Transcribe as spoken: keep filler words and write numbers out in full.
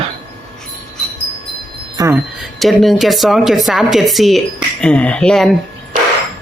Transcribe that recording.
อ่าเจ็ดหนึ่งเจ็ดสองเจ็ดสามเจ็ดสี่อ่าแลน